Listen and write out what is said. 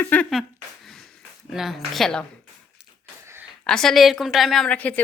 না খেলাও। আসলে এরকম টাইমে আমরা খেতে।